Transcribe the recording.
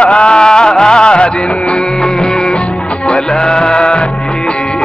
ولا.